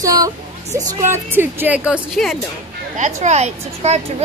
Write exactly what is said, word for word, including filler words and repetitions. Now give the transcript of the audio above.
So, subscribe to Jago's channel. That's right. Subscribe to.